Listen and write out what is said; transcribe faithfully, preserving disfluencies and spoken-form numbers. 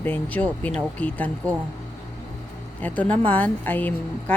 Benjo, pinaukitan ko. Ito naman ay.